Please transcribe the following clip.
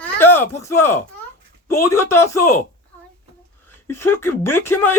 야, 박수아, 너 어디 갔다 왔어? 이 새끼 왜 이렇게 많이